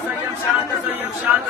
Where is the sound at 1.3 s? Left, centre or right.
Right.